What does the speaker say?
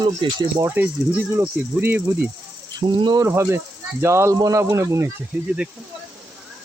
সে বটের ঝুড়িগুলোকে ঘুরিয়ে ঘুরিয়ে সুন্দরভাবে জাল বোনা বুনে বুনেছে। এই যে দেখুন।